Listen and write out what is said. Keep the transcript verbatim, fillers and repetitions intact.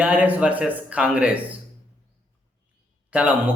TRS versus Congress చాలా.